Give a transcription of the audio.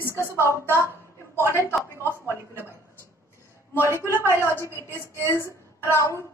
Discuss about the important topic of molecular biology. Molecular biology, it is around.